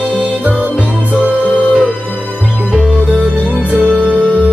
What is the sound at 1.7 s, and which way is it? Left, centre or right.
Music, right.